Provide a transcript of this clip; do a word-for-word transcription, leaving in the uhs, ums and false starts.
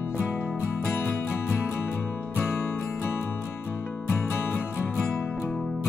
(no speech)